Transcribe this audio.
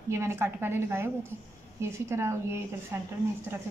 ये मैंने कट पहले लगाए हुए थे, ये इसी तरह ये इधर सेंटर में इस तरह से।